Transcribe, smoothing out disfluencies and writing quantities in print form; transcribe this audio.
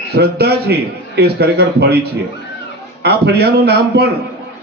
શ્રદ્ધા છે એ ખરેખર ફળી છે. આ ફળિયાનું નામ પણ.